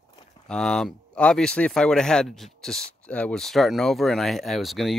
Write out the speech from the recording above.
Obviously, if I would have had to was starting over and I was going to